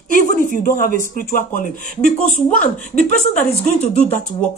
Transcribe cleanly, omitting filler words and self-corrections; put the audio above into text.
Even if you don't have a spiritual calling. Because one, the person that is going to do that work.